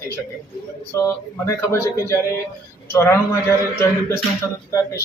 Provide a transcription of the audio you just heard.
થઈ શકે. સો મને ખબર છે કે જ્યારે 94માં જ્યારે જોઈન્ટ રિપ્લેસમેન્ટ થતું હતું ત્યારે.